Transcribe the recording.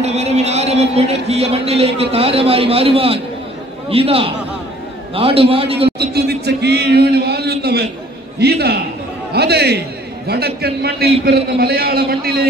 വരവിന് ആരവം മുഴക്കിയ മണ്ണിലേക്ക് താരമായി മാറുവാൻ ഇതാ നാടുവാഴികൾ തുതിച്ച കീഴൂര് വാഴുന്നവൻ ഇതാ, അതെ, വടക്കൻ മണ്ണിൽ പിറന്ന മലയാള മണ്ണിലെ.